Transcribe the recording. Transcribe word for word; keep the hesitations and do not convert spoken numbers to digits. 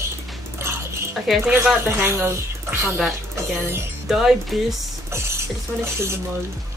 Okay, I think I got the hang of combat again. Die, beast. I just want to kill them all.